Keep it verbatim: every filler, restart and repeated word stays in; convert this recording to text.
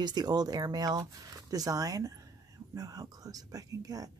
Use the old airmail design. I don't know how close up I can get.